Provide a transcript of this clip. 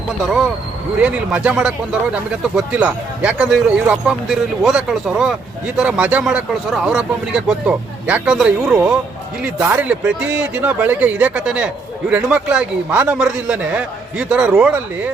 ಬಂದಾರೋ, ಇವ್ರೇನು ಇಲ್ಲಿ ಮಜಾ ಮಾಡಕ್ ಬಂದಾರೋ ನಮಗಂತೂ ಗೊತ್ತಿಲ್ಲ. ಯಾಕಂದ್ರೆ ಇವ್ರ ಅಪ್ಪ ಅಮ್ಮಂದಿರು ಇಲ್ಲಿ ಓದಕ್ ಕಳ್ಸೋರು, ಈ ಥರ ಮಜಾ ಮಾಡಕ್ ಕಳ್ಸೋರು ಅವ್ರ ಅಪ್ಪ ಅಮ್ಮನಿಗೆ ಗೊತ್ತು. ಯಾಕಂದ್ರೆ ಇವರು ಇಲ್ಲಿ ದಾರಿಲಿ ಪ್ರತಿದಿನ ಬೆಳಗ್ಗೆ ಇದೇ ಕಥೆನೆ. ಇವ್ರು ಹೆಣ್ಮಕ್ಳಾಗಿ ಮಾನ ಮರದಿಲ್ಲನೆ ಈ ಥರ ರೋಡಲ್ಲಿ.